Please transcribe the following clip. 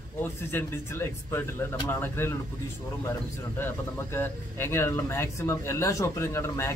Oxygen digital എക്സ്പേർട്ടിൽ നമ്മൾ അണക്കരയിലൊരു പുതിയ showroom ആരംഭിച്ചിട്ടുണ്ട്. അപ്പൊ നമുക്ക് എങ്ങനെയാണുള്ള മാക്സിമം എല്ലാ ഷോപ്പിലും കണ്ട.